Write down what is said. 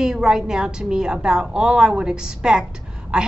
Right now to me about all I would expect.